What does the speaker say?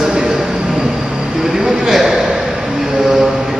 Ya. Tiba-tiba dia kayak ya.